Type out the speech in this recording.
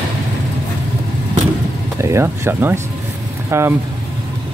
There you are, shut nice.